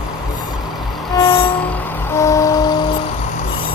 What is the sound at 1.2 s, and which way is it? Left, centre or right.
Vehicle, left.